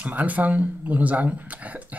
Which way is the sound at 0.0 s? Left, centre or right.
Right.